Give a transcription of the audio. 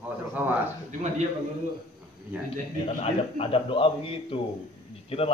Khawasul khawas. Cuma dia Pak Guru. Iya. Ya kan adab doa begitu. Dikira.